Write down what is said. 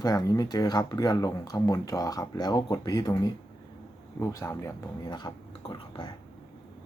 อย่างนี้ไม่เจอครับ เลื่อนลงข้างบนจอครับ แล้วก็กดไปที่ตรงนี้ รูปสามเหลี่ยมตรงนี้นะครับ กดเข้าไป